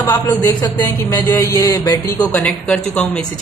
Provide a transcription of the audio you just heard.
अब आप लोग देख सकते हैं कि मैं जो है ये बैटरी को कनेक्ट कर चुका हूँ, मैं इसे।